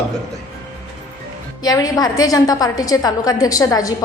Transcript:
करत आहे. यावेळी भारतीय जनता पार्टीचे तालुकाध्यक्ष दाजी.